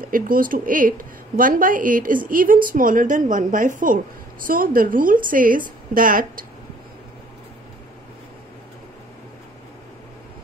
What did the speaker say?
It goes to 8. 1 by 8 is even smaller than 1 by 4. So the rule says that